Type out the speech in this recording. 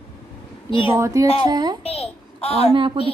ये बहुत ही अच्छा है। और मैं आपको।